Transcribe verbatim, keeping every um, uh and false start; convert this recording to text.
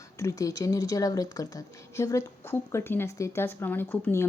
तृतीयेचे निर्जला व्रत करतात. हे व्रत खूप कठीण असते, त्याचप्रमाणे खूप नियम.